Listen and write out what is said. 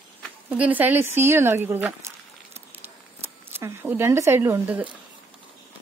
നമുക്ക് ഇതിന്റെ സൈഡിൽ സീലൊന്ന് ഇറക്കി കൊടുക്കാം. രണ്ട് സൈഡിലും ഉണ്ട് ഇത്.